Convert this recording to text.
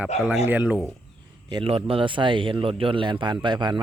ครับกำลังเรียนรู้ เห็นรถมอเตอร์ไซค์เห็นรถยนต์แล่นผ่านไปผ่านมา